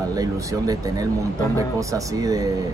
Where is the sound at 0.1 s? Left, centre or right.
Centre.